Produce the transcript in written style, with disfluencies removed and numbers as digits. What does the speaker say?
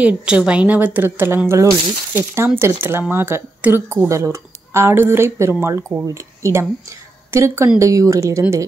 8 வைணவ திருத்தலங்களுள் 8ஆம் திருத்தலமாக திருக்கூடலூர் ஆடுதுறை பெருமாள் கோவில். இடம் திருக்கண்டியூரிலிருந்து